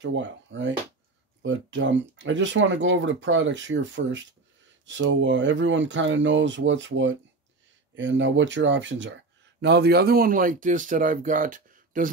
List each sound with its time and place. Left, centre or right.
0.0 s speech: right